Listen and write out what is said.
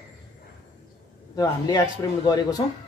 र हामीले एक्सपेरिमेन्ट गरेको छौँ।